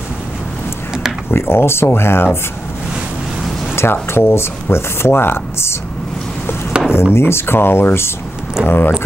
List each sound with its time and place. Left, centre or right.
1.3 s speech: left
3.7 s speech: left
6.7 s chop: centre
7.2 s speech: left